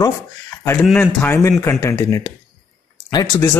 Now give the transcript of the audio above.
Of adenine and thymine content in it, right? So this